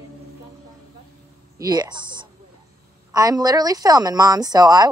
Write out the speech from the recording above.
Yes. I'm literally filming, Mom, so I